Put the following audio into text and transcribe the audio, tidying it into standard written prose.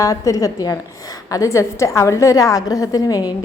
കത്തിയാണ്. അത് ജസ്റ്റ് അവളുടെ ഒരു ആഗ്രഹത്തിന് വേണ്ടി.